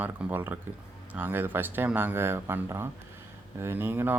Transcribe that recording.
இருக்கும் போல் இருக்குது. நாங்கள் இது ஃபஸ்ட் டைம் நாங்கள் பண்ணுறோம். இது நீங்களும்.